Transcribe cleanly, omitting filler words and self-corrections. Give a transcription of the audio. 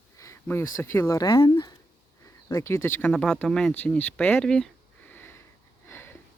Мою Софі Лорен. Але квіточка набагато менша, ніж перві.